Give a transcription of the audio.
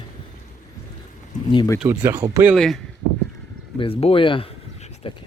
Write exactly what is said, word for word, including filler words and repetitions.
Ніби тут захопили без боя. Щось таке.